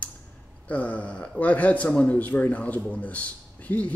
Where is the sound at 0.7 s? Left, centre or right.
Left.